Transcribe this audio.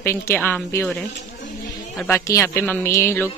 पे इनके आम भी हो रहे हैं और बाकी यहाँ पे मम्मी लोग।